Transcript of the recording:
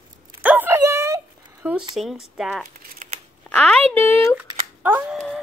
Who sings that? I do. Oh.